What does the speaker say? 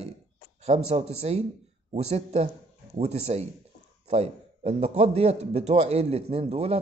95 و96. طيب النقاط ديت بتوع إيه الاتنين دولت؟